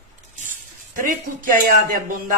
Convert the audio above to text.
3 cucchiaiate abbondanti.